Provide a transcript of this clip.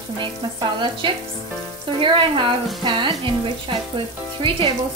To make masala chips. So here I have a pan in which I put 3 tablespoons.